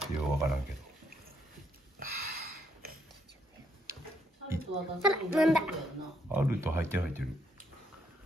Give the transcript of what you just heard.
ようわからんけど。ほら、飲んだ。アルト入ってる入ってる。